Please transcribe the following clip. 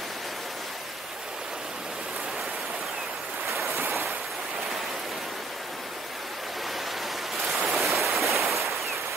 (no speech)